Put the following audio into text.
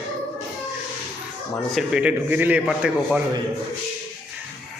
মানুষের পেটে ঢুকিয়ে দিলে এপার থেকে ওপার হয়ে যাবে।